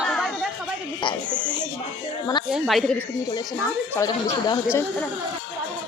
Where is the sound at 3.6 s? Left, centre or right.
Centre.